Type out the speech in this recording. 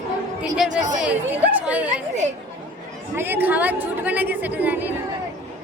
3টের বেশি, 3টে 6 হয়ে গেছে। আজকে খাবার জুটবে নাকি সেটা জানি না।